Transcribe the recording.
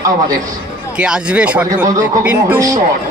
আমাদের কে আসবে শট করতে? পিন্টু।